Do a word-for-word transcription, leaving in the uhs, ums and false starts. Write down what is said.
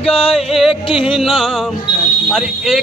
एक ही नाम, अरे एक।